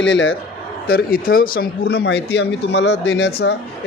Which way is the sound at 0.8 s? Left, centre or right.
Left.